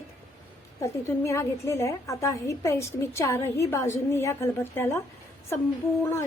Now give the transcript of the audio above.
तर तिथून मी हा घेतलेला आहे. आता ही पेस्ट मी चारही बाजूंनी या खलबत्त्याला संपूर्ण.